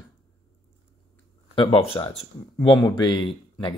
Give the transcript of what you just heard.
At both sides. One would be negative.